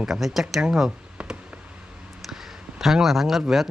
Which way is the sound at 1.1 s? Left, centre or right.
Right.